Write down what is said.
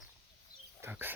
Так.